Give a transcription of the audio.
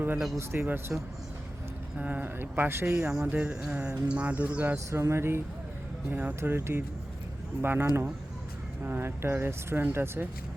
বেলা বুঝতেই পারছো। পাশেই আমাদের মা দুর্গা আশ্রমেরই অথরিটির বানানো একটা রেস্টুরেন্ট আছে।